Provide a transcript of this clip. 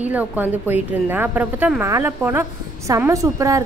கீழே உட்காந்து போயிட்டு இருந்தேன். அப்புறம் பார்த்தா மேலே போனால் செம்ம சூப்பராக.